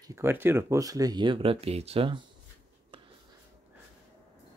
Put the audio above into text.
Квартира после европейца.